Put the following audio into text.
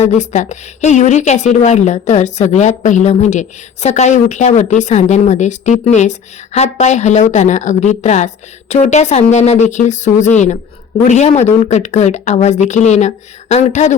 दिसतात. हे uric acid वाढलं तर सगळ्यात पहिलं म्हणजे सकाळी उठल्यावरती सांध्यांमध्ये स्टिफनेस, हातपाय हलवताना अगदी त्रास, छोट्या सांध्यांना देखील सूज येणं, गुडघ्यामधून कटकट आवाज देखील येणं, अंगठा.